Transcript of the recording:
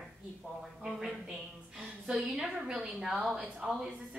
People and different things. So you never really know. It's always, this.